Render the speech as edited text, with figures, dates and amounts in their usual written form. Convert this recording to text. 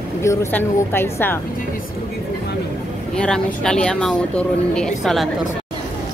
Jurusan Wukaisa. Ini ramai sekali ya mau turun di eskalator.